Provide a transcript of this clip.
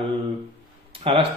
A las